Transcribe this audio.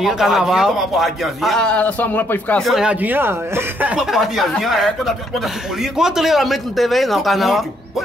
Carnaval. Uma porradinhazinha. A sua mulher pode ficar assanhadinha. Uma porradinhazinha, é, toda cebolinha. Quanto livramento não teve aí, não, carnaval? Muito.